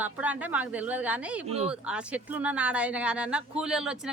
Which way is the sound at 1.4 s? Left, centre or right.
Centre.